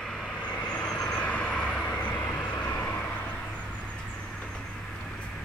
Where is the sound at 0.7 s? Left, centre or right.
Centre.